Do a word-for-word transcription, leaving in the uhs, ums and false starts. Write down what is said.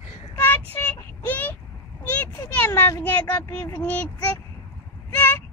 Patrzy i nic nie ma w niego piwnicy.